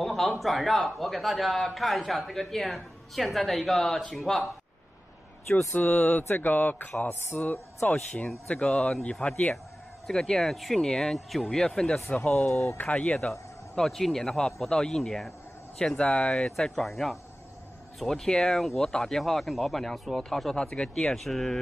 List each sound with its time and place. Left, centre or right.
0.0 s a man's voice: centre
5.7 s speech: left
7.1 s a sound: left
7.8 s speech: centre
10.0 s speech: centre
12.2 s speech: left
12.7 s speech: left
13.2 s a man's voice: centre